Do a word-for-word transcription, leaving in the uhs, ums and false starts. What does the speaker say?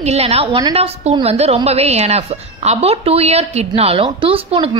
இல்லைனா one and half spoon வந்து ரொம்பவே enough. About two year கிட்னாலும் two ஸ்பூனுக்கு.